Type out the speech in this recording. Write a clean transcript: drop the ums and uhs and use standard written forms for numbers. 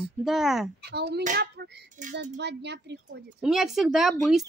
Да. А у меня за 2 дня приходит. У меня всегда быстро.